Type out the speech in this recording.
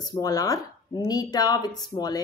Small r, neta with small.